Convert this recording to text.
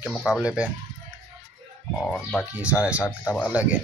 के मुकाबले पे, और बाकी सारा हिसाब किताब अलग है।